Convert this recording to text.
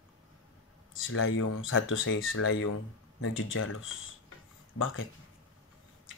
Sila yung, sad to say, sila yung nagje-jealous. Bakit?